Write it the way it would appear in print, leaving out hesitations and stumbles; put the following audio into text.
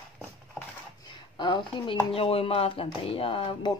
Khi mình nhồi mà cảm thấy bột.